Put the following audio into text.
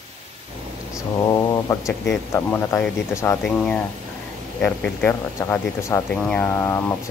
So pag-check dito muna tayo dito sa ating air filter at saka dito sa ating map.